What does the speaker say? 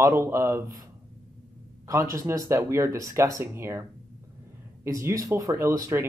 Model of consciousness that we are discussing here is useful for illustrating